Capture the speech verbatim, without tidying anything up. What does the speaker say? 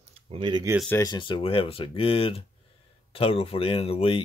We need a good session so we have us a good total for the end of the week.